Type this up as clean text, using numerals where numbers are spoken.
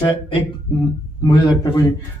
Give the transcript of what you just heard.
एक मुझे लगता है कोई।